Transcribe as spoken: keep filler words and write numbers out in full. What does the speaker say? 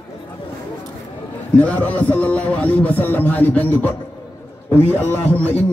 Nelaɗo Allah sallallahu alayhi wa sallam haali banggue goɗɗo, o wi: "Allahumma inni."